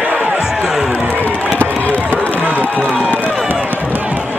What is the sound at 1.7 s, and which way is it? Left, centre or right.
Run, left.